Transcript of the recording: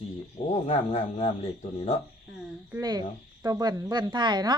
4โอ้งามงามงามเลขตัวนี้เนาะ เลข เนาะ ตัวเบิ่นเบิ่นท้ายเนาะ